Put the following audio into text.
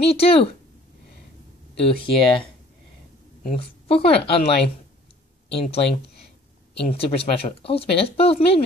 Me too. Ooh, yeah. We're going online in playing in Super Smash Bros. Ultimate as both Min.